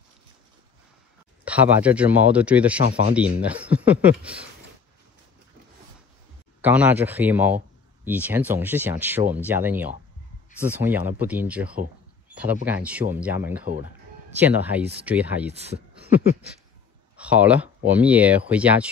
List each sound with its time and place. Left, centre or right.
1.4 s speech: centre
6.6 s speech: centre
12.3 s a sound: centre
12.6 s speech: centre
15.5 s speech: right
17.2 s speech: centre